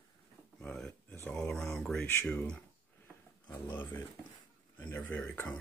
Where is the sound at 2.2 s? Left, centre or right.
Centre.